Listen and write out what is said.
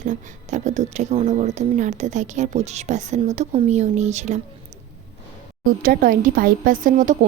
তারপর দুধটাকে অনবরত আমি নাড়তে থাকি আর 25% মতো কমিয়েও নিয়েছিলাম। দুধটা 25% মতো।